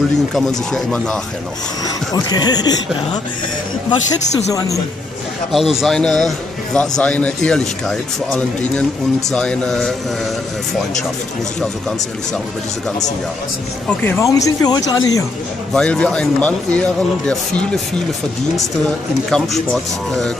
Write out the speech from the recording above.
Entschuldigen kann man sich ja immer nachher noch. Okay, ja. Was schätzt du so an ihm? Also seine Ehrlichkeit vor allen Dingen und seine Freundschaft, muss ich also ganz ehrlich sagen, über diese ganzen Jahre. Okay, warum sind wir heute alle hier? Weil wir einen Mann ehren, der viele, viele Verdienste im Kampfsport